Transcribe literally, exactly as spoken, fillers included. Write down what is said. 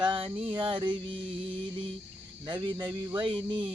गाणी आरविली, नवी नवी वहिनी.